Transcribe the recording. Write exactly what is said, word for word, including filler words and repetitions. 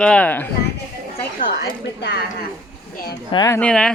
ก็ ไส้กรอกแอฟริกาค่ะแกง ฮะนี่นะ